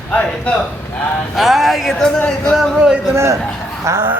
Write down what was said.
Ay, ito. Ay, ito na bro, ito na. Ah.